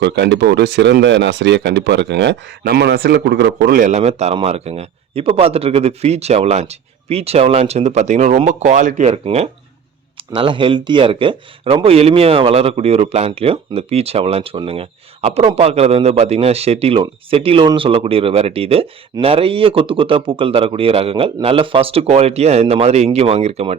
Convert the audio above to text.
கண்டிப்பாக ஒரு சிறந்த நர்சரியாக கண்டிப்பாக இருக்குங்க. நம்ம நர்சரியில் கொடுக்குற பொருள் எல்லாமே தரமாக இருக்குங்க. இப்போ பார்த்துட்டு இருக்கிறது beach avalanche. Beach avalanche வந்து பார்த்திங்கன்னா ரொம்ப குவாலிட்டியாக இருக்குங்க. நல்லா ஹெல்த்தியாக இருக்குது. ரொம்ப எளிமையாக வளரக்கூடிய ஒரு பிளான்ட்லேயும் இந்த பீச் அவலான்ச் ஒன்றுங்க. அப்புறம் பார்க்குறது வந்து பார்த்திங்கன்னா செட்டிலோன்னு சொல்லக்கூடிய ஒரு வெரைட்டி. இது நிறைய கொத்து கொத்தாக பூக்கள் தரக்கூடிய ரகங்கள். நல்ல ஃபஸ்ட்டு குவாலிட்டியாக இந்த மாதிரி எங்கேயும் வாங்கியிருக்க மாட்டேன்.